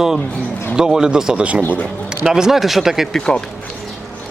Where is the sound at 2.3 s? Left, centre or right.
Centre.